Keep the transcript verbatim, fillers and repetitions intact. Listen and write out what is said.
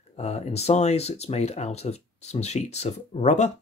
uh, in size. It's made out of some sheets of rubber.